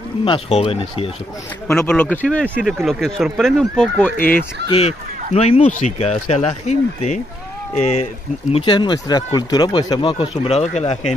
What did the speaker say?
Más jóvenes y eso. Bueno, pero lo que sí voy a decir es que lo que sorprende un poco es que no hay música. O sea, la gente, muchas de nuestras culturas, pues estamos acostumbrados a que la gente